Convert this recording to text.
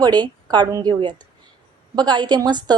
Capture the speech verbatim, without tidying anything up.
वडे काढून घेऊयात. बघा, इथे मस्त.